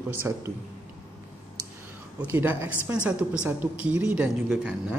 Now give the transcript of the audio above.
Persatu. Okey, dah expand satu persatu kiri dan juga kanan.